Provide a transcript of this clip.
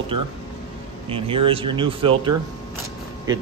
And here is your new filter. It